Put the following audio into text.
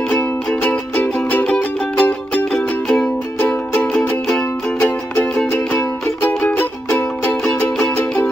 (no speech)